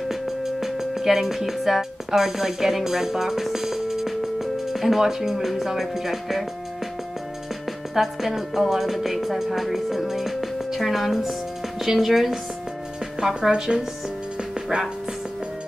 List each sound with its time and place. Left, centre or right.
0.1 s speech: centre
7.9 s speech: centre
8.4 s music: centre
13.2 s speech: right